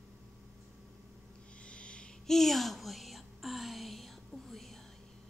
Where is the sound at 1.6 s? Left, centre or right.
Left.